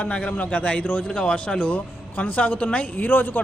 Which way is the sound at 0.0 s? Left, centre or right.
Left.